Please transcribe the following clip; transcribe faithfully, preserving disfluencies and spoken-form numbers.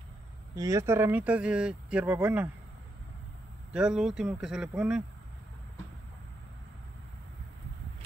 Y esta ramita es de hierbabuena. Ya es lo último que se le pone.